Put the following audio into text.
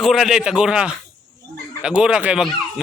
Tagura day, tagura. Tagura kay mag.